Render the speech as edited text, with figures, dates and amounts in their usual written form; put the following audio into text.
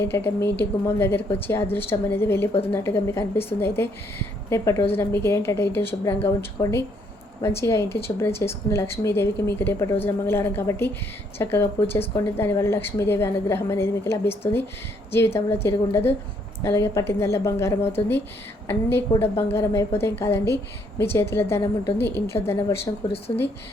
ఏంటంటే మీ ఇంటి గుమ్మం దగ్గరకు వచ్చి అదృష్టం అనేది వెళ్ళిపోతున్నట్టుగా మీకు అనిపిస్తుంది. అయితే రేపటి రోజున మీకు ఏంటంటే ఇంటిని శుభ్రంగా ఉంచుకోండి. మంచిగా ఇంటిని శుభ్రం చేసుకున్న లక్ష్మీదేవికి మీకు రేపటి రోజున మంగళవారం కాబట్టి చక్కగా పూజ చేసుకోండి. దానివల్ల లక్ష్మీదేవి అనుగ్రహం అనేది మీకు లభిస్తుంది. జీవితంలో తిరుగుండదు. అలాగే పట్టిందల్లా బంగారం అవుతుంది. అన్నీ కూడా బంగారం అయిపోతే కాదండి, మీ చేతిలో ధనం ఉంటుంది, ఇంట్లో ధన వర్షం కురుస్తుంది.